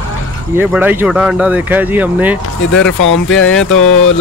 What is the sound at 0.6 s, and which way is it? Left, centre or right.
Speech, centre.